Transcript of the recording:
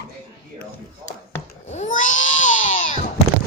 Wow!